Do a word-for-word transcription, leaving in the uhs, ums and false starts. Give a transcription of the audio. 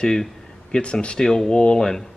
To get some steel wool and